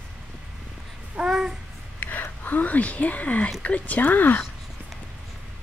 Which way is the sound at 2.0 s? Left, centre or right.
Left.